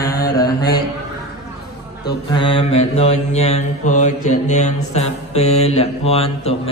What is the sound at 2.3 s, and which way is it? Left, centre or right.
Speech, centre.